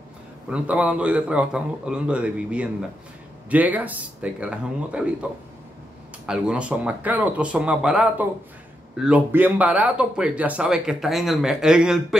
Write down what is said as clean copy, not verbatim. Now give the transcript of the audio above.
Pero no estamos hablando hoy de trabajo, estamos hablando de vivienda. Llegas, te quedas en un hotelito. Algunos son más caros, otros son más baratos. Los bien baratos, pues ya sabes que están en el